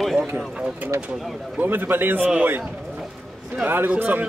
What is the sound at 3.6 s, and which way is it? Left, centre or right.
Speech, right.